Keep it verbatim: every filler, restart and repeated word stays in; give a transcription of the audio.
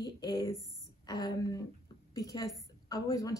Is um, because I've always wanted